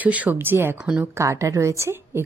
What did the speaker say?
কিছু সবজি এখনও কাটা রয়েছে।